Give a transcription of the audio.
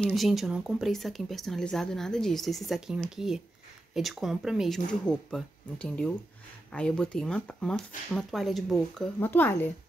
Gente, eu não comprei saquinho personalizado, nada disso. Esse saquinho aqui é de compra mesmo de roupa, entendeu? Aí eu botei uma toalha de boca, uma toalha.